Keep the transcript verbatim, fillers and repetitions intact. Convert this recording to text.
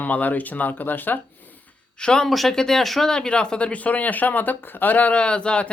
Için arkadaşlar. Şu an bu şekilde yaşıyorlar. Bir haftadır bir sorun yaşamadık. Ara ara zaten.